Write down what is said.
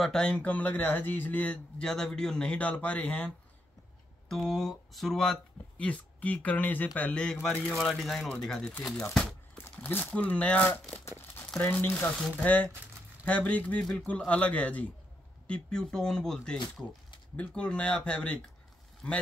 Time कम लग रहा है जी, इसलिए ज़्यादा वीडियो नहीं डाल पा रहे हैं। तो शुरुआत इसकी करने से पहले एक बार ये वाला डिज़ाइन और दिखा देते हैं जी आपको। बिल्कुल नया ट्रेंडिंग का सूट है, फैब्रिक भी बिल्कुल अलग है जी, टिप्यू टोन बोलते हैं इसको, बिल्कुल नया फैब्रिक।